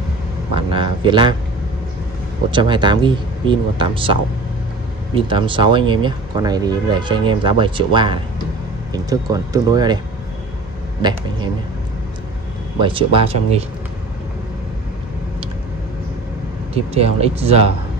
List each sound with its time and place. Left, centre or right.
0.7 s speech: centre
2.5 s speech: centre
11.0 s speech: centre
12.8 s speech: centre
16.7 s speech: right